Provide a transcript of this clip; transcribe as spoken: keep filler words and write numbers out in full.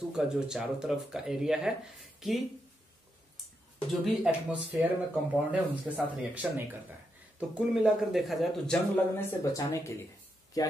का जो चारों तरफ का एरिया है कि जो भी एटमॉस्फेयर में कंपाउंड है उनके साथ रिएक्शन नहीं करता है। तो कुल मिलाकर देखा जाए तो जंग लगने से बचाने के लिए क्या।